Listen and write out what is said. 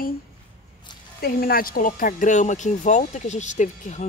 Terminar de colocar grama aqui em volta, que a gente teve que